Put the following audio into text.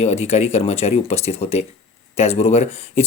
अधिकारी कर्मचारी उपस्थित होते. त्याचबरोबर.